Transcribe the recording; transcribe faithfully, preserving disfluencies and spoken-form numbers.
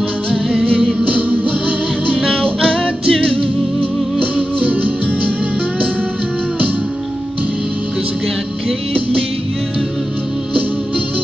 Why? Now I do. 'Cause God gave me you.